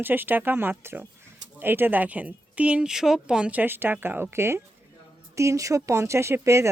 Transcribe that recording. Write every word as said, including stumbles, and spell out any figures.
পঞ্চাশ টাকা মাত্র। এটা দেখেন, তিনশো পঞ্চাশ টাকা। ওকে, তিনশো পঞ্চাশে পেয়ে।